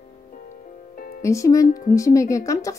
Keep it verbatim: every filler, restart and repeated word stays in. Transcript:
은심은 공심에게 깜짝